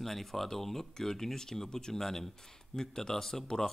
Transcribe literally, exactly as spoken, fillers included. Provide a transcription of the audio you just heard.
İfadə olunub. Gördüyünüz kimi bu cümlənin mübtədası buraxılıb.